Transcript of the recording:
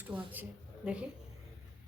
আছে দেখি।